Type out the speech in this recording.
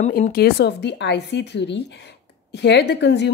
In case of the IC theory, here the consumer